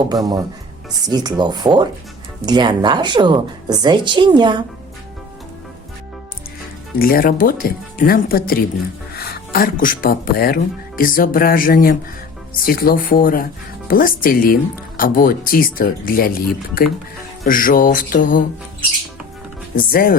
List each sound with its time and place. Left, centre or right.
0.1 s a woman's voice: centre
7.0 s speech: left
17.4 s speech: left
19.7 s speech: left